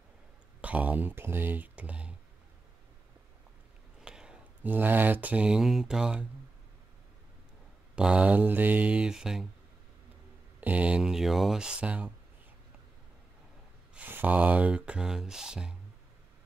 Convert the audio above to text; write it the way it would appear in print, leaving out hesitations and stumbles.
completely, letting go, believing in yourself, focusing.